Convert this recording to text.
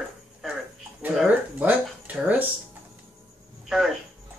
Kurt? What? Turris? Turris.